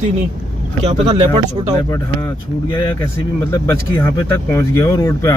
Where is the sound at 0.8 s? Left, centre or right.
Right.